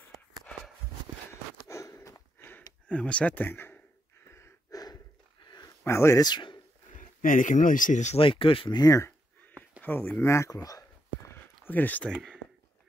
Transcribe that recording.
Oh, what's that thing? Wow, look at this. Man, you can really see this lake good from here. Holy mackerel. Look at this thing.